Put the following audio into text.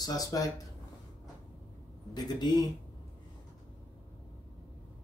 Suspect, Digga D.